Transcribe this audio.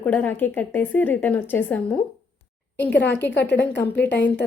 కూడా రాఖీ కట్టేసి రిటర్న్ వచ్చేసాము. ఇంక రాఖీ కట్టడం కంప్లీట్ అయిన